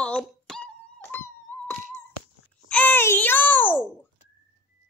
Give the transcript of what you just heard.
Hey, yo!